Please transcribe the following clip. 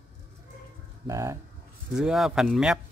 Đấy, giữa phần mép.